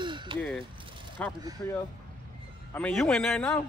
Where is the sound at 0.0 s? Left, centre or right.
Centre.